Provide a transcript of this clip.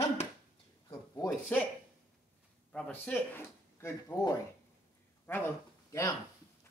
Come. Good boy. Sit. Bravo, sit. Good boy. Bravo, down.